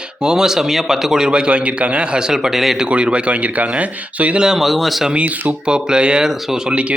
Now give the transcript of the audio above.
முகமது ஷமியை 10 கோடி ரூபாய்க்கு வாங்கியிருக்காங்க. ஹர்ஷல் பட்டேலை 8 கோடி ரூபாய்க்கு வாங்கியிருக்காங்க. ஸோ இதில் Mohammed Shami super player. So சொல்லிக்கவே.